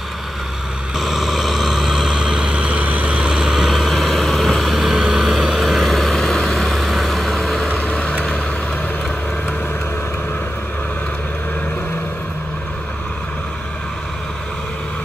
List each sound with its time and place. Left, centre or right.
0.9 s vehicle: centre
2.5 s vehicle: right
3.3 s vehicle: centre
7.6 s vehicle: left